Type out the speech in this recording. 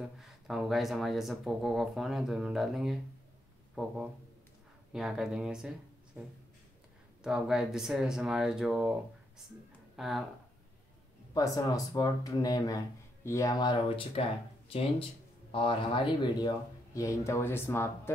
तो गाइस हमारे जैसे पोको का फ़ोन है तो हम डाल देंगे पोको, यहाँ कर देंगे इसे। तो अब गाइस this हमारे जो personal hotspot name है ये हमारा हो चुका है चेंज, और हमारी वीडियो यहीं तक हो समाप्त।